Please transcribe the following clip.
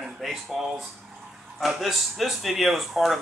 And baseballs. This video is part of